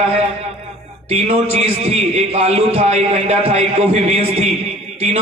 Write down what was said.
है। तीनों चीज थी, एक आलू था, एक अंडा था, एक कॉफी बीन्स थी। तीनों।